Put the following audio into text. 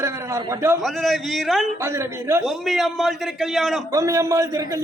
வீரனார் பட்டம். மதுரை வீரன். மதுரை வீரன். பொம்மி அம்மாள் திருக்கல்யாணம். பொம்மி அம்மாள் திருக்கல்யாணம்.